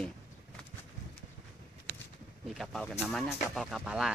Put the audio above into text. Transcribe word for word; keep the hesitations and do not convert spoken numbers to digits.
Ini kapal namanya kapal-kapalan.